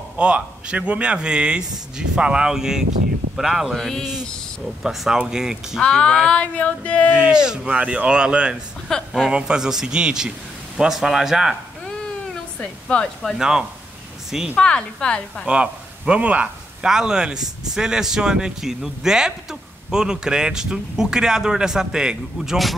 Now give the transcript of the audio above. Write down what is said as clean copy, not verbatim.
Ó, chegou minha vez de falar alguém aqui pra Alanis. Ixi. Vou passar alguém aqui que vai... Ai, meu Deus! Vixe, Maria. Ó, Alanis, vamos fazer o seguinte. Posso falar já? Não sei. Pode. Não? Sim? Fale. Ó, vamos lá. Alanis, selecione aqui no débito ou no crédito o criador dessa tag, o John.